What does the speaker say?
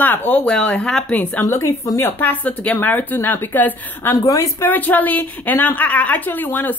Oh well, it happens. I'm looking for me a pastor to get married to now because I'm growing spiritually, and I actually want to.